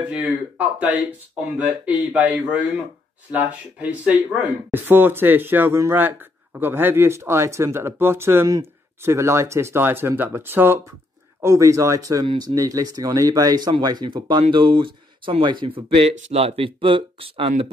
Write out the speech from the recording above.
Review updates on the eBay room slash PC room. This 4-tier shelving rack. I've got the heaviest items at the bottom to the lightest items at the top. All these items need listing on eBay. Some waiting for bundles, some waiting for bits like these books and the